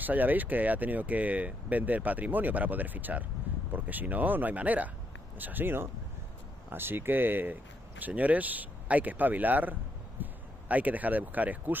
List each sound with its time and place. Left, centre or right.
0.0 s speech: right
10.2 s a sound: right
10.7 s speech: right